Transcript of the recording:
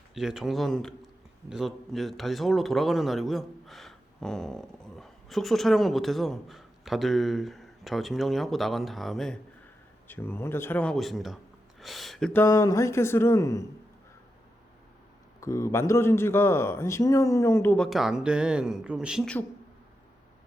이제 정선에서 이제 다시 서울로 돌아가는 날이고요. 숙소 촬영을 못해서 다들 저 짐 정리하고 나간 다음에 지금 혼자 촬영하고 있습니다. 일단 하이캐슬은 그 만들어진 지가 한 10년 정도밖에 안 된 좀 신축.